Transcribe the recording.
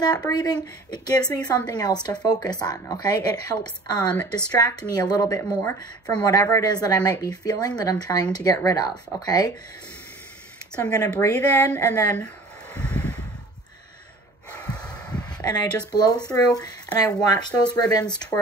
That breathing, it gives me something else to focus on, okay? It helps distract me a little bit more from whatever it is that I might be feeling that I'm trying to get rid of, okay? So I'm gonna breathe in and then, and I just blow through and I watch those ribbons twirl.